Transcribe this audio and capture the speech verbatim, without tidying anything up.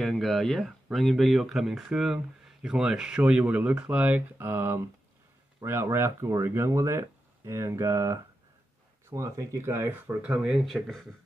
And uh, yeah, running video coming soon. Just want to show you what it looks like. Um, right out right after we're done with it. And uh, just want to thank you guys for coming in. Check this.